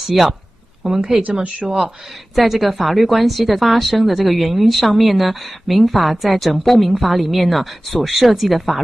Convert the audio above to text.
系哦。我们可以这么说哦，在这个法律关系的发生的这个原因上面呢，民法在整部民法里面呢所设计的法。